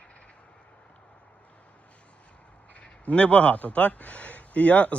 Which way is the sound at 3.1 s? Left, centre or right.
Left.